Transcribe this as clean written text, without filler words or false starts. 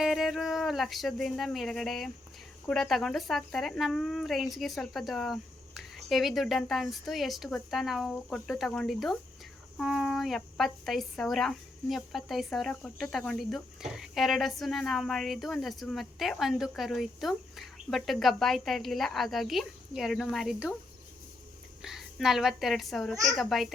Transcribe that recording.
ಬೇರೆಯವರು ಲಕ್ಷದಿಂದ ಮೇಲ್ಗಡೆ ಕೂಡ ತಗೊಂಡು ಸಾಕ್ತಾರೆ. ನಮ್ಮ ರೇಂಜ್ಗೆ ಸ್ವಲ್ಪ ಹೆವಿ ದುಡ್ಡಂತ ಅನಿಸ್ತು. ಎಷ್ಟು ಗೊತ್ತಾ ನಾವು ಕೊಟ್ಟು ತಗೊಂಡಿದ್ದು? 75,000. 75,000 ಕೊಟ್ಟು ತಗೊಂಡಿದ್ದು. ಎರಡು ಹಸುನ ನಾವು ಮಾಡಿದ್ದು, ಒಂದು ಹಸು ಮತ್ತು ಒಂದು ಕರು ಇತ್ತು. ಬಟ್ ಗಬ್ಬ ಆಯ್ತಾ ಇರಲಿಲ್ಲ, ಹಾಗಾಗಿ ಎರಡು ಮಾರಿದ್ದು 42,000ಕ್ಕೆ ಗಬ್ಬ ಆಯ್ತಾ.